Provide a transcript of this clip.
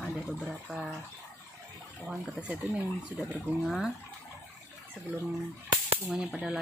Ada beberapa pohon Catasetum yang sudah berbunga. Sebelum bunganya pada